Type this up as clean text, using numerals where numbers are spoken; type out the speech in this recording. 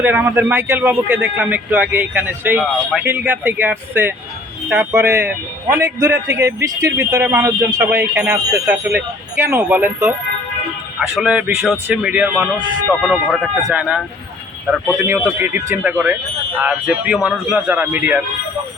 আমাদের মাইকেল বাবুকে দেখলাম একটু আগে এখানে, সেই খিলগাঁও থেকে আসছে, তারপরে অনেক দূরে থেকে বৃষ্টির ভিতরে মানুষজন সবাই এখানে আসতেছে। আসলে কেন বলেন তো? আসলে বিষয় হচ্ছে মিডিয়ার মানুষ কখনো ঘরে থাকতে চায় না, তারা প্রতিনিয়ত ক্রিয়েটিভ চিন্তা করে। আর যে প্রিয় মানুষগুলো যারা মিডিয়ার,